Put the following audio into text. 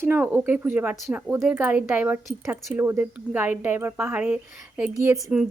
না, ওকে খুঁজে পাচ্ছি না। ওদের গাড়ির ড্রাইভার ঠিকঠাক ছিল, ওদের গাড়ির ড্রাইভার পাহাড়ে গিয়ে।